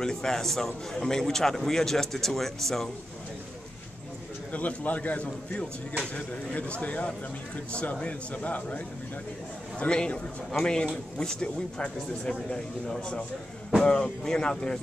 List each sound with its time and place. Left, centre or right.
0.0 s a man's voice: centre
4.5 s a man's voice: left
9.8 s a man's voice: centre